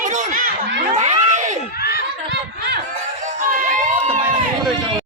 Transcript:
นู่น